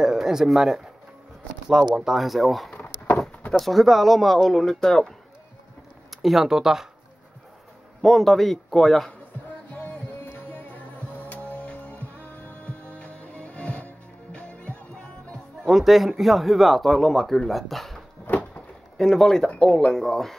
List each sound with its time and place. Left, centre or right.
0.0 s speech: centre
6.2 s speech: centre
8.0 s speech: centre
9.7 s music: left
15.6 s speech: centre
18.3 s a sound: left
18.9 s speech: centre